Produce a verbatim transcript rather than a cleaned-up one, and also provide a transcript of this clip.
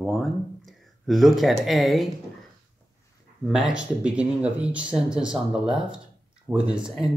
One. Look at A. Match the beginning of each sentence on the left with its end.